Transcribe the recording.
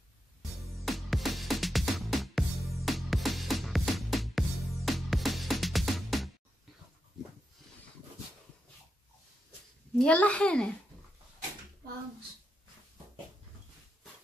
يلا حنان. Vamos.